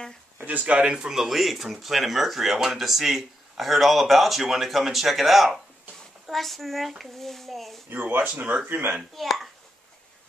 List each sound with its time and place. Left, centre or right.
0.7 s speech: centre
7.9 s speech: right
8.3 s speech: right
9.1 s speech: centre